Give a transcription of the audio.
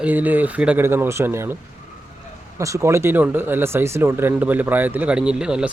രീതിയിൽ ഫീഡൊക്കെ എടുക്കുന്ന പശു തന്നെയാണ്. പശു ക്വാളിറ്റിയിലും ഉണ്ട്, നല്ല സൈസിലും ഉണ്ട്. രണ്ട് പല്ല് പ്രായത്തിൽ കടിഞ്ഞില്ല് നല്ല.